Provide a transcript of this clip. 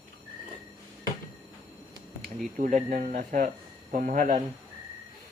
Hindi tulad ng nasa pamahalan.